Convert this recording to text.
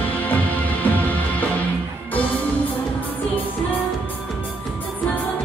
ที่ฉัน